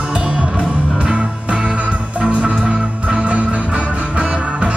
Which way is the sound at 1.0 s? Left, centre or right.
Right.